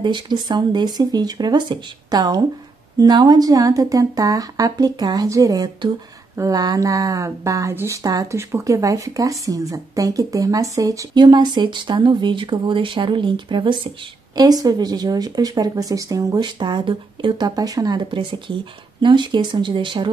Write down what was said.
Descrição desse vídeo para vocês. Então, não adianta tentar aplicar direto lá na barra de status, porque vai ficar cinza. Tem que ter macete e o macete está no vídeo que eu vou deixar o link para vocês. Esse foi o vídeo de hoje, eu espero que vocês tenham gostado. Eu tô apaixonada por esse aqui. Não esqueçam de deixar o